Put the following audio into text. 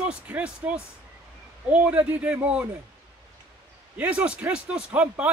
Jesus Christus oder die Dämonen. Jesus Christus kommt bald.